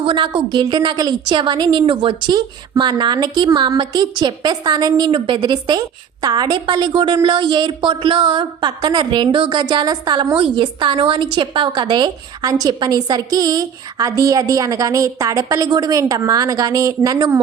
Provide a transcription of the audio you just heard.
నువ్వు నాకు గిల్ట్ నగలు ఇచ్చావని నిన్ను వచ్చి మా నాన్నకి మా అమ్మకి చెప్పేస్తానని నిన్ను బెదిరిస్తే తాడేపల్లిగూడెంలో ఎయిర్పోర్ట్లో పక్కన 2 గజాల స్థలము ఇస్తాను అని చెప్పావు కదే అని చెప్పనేసరికి అది అది అనగానే తాడేపల్లిగూడెం ఏంటమ్మా అనగానే నన్ను.